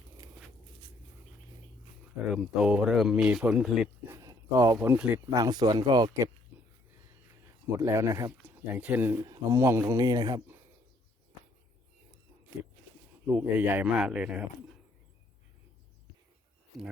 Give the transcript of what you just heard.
เริ่มโตเริ่มมีผลผลิต ก็ผลผลิตบางส่วนก็เก็บ หมดแล้วนะครับ อย่างเช่นมะม่วงตรงนี้นะครับ เก็บ ลูกใหญ่ๆมากเลยนะครับ